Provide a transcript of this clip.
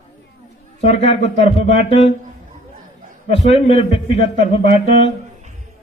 सरकारको तर्फबाट र स्वयं मेरो व्यक्तिगत तर्फबाट।